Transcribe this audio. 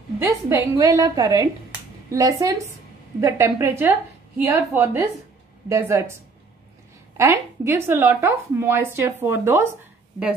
This Benguela current lessens the temperature here for these deserts and gives a lot of moisture for those deserts.